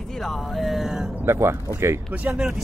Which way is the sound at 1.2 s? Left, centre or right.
Right.